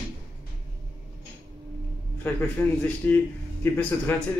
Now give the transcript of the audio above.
Vielleicht befinden sich die, die bis zu 13